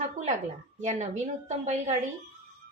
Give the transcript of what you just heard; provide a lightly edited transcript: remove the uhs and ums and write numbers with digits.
हाकू लागला. या नवीन उत्तम बैलगाडी.